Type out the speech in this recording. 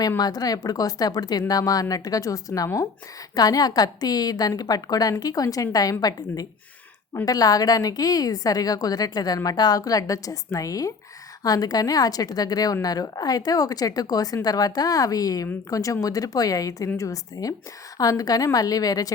మేము మాత్రం ఎప్పుడు కోస్తే అప్పుడు తిందామా అన్నట్టుగా చూస్తున్నాము. కానీ ఆ కత్తి దానికి పట్టుకోవడానికి కొంచెం టైం పట్టింది. అంటే లాగడానికి సరిగా కుదరట్లేదు అనమాట, ఆకులు అడ్డొచ్చేస్తున్నాయి. అందుకని ఆ చెట్టు దగ్గరే ఉన్నారు. అయితే ఒక చెట్టు కోసిన తర్వాత అవి కొంచెం ముదిరిపోయాయి తిని చూస్తే. అందుకనే మళ్ళీ వేరే చెట్టు.